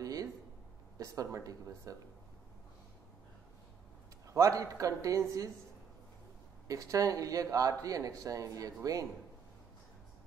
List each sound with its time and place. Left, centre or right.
0.0 s a sound: right
0.9 s speech: right
4.3 s speech: right
6.7 s speech: right